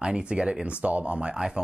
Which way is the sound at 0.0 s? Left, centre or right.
Right.